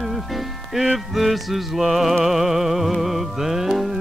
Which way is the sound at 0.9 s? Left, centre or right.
Centre.